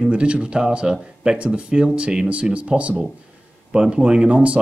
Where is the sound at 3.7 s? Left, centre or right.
Centre.